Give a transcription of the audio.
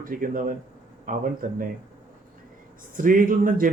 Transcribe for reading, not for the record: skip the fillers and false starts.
ിരിക്കുന്നവൻ അവൻ തന്നെ. സ്ത്രീകളിൽ നിന്ന്.